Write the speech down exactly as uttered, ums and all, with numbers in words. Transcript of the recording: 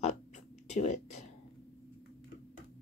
up to it.